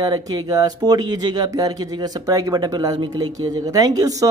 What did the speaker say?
रखिएगा, सपोर्ट कीजिएगा, प्यार कीजिएगा, सब्सक्राइब के बटन पर लाजमी क्लिक कीजिएगा। Thank you so.